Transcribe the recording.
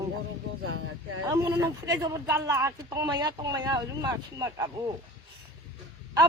Amono nung phai jobor jalla, akhe tongmaya, tongmaya, ojong ma sima kabo.